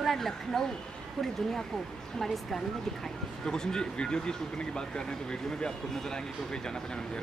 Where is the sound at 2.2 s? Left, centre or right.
Centre.